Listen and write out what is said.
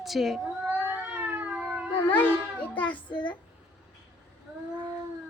মামা, এটা আসছে না।